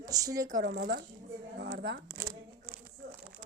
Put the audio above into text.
Çilek aromalı bu arada.